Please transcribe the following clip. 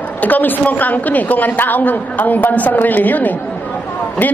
Ikaw mismo ang kaangkon eh, kung ang taong ang bansang relihiyon eh.